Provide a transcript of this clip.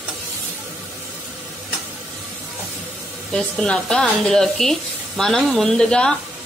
వేసుకున్నాక అందులోకి మనం ముందుగా